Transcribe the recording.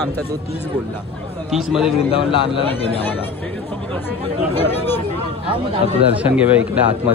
आमचा तो 30 बोलला, 30 मध्ये वृंदावनला आणला ना त्यांनी आम्हाला. आता दर्शन घेऊया इकडे आतमध्ये.